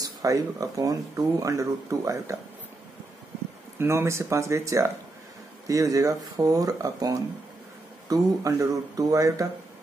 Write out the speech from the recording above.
5 upon 2 under root 2 iota। 9 में से 5 गए 4, तो ये हो जाएगा 4 upon 2 under root 2 iota।